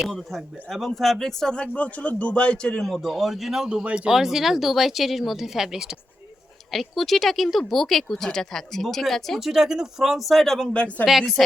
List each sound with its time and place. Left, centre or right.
0.0 s speech: centre
10.8 s speech: centre
11.0 s speech: centre